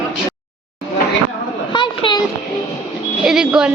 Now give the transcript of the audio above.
Hi friends, ఇది.